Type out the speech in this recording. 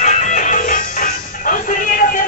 और सुनिएगा।